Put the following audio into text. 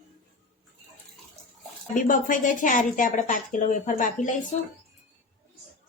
બી બફાઈ ગઈ છે. આ રીતે આપણે 5 કિલો વેફર બાફી લઈશું.